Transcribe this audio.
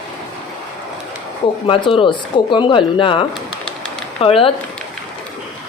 कोकमाचो रस, कोकम घालू ना, हळद.